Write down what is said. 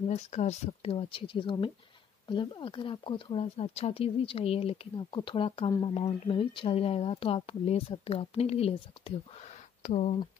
Invest कर सकते हो अच्छी चीज़ों में। मतलब अगर आपको थोड़ा सा अच्छा चीज़ ही चाहिए लेकिन आपको थोड़ा कम अमाउंट में भी चल जाएगा तो आप ले सकते हो, अपने लिए ले सकते हो। तो।